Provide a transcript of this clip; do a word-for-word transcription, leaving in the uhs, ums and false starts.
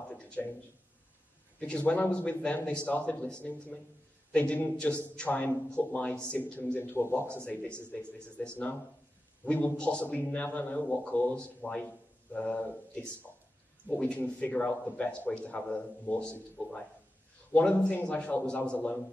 To change. Because when I was with them, they started listening to me. They didn't just try and put my symptoms into a box and say, this is this, this is this. No. We will possibly never know what caused why uh, this, but we can figure out the best way to have a more suitable life. One of the things I felt was I was alone.